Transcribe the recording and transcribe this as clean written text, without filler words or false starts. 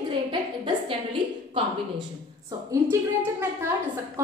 Integrated, it is generally combination. So integrated method is a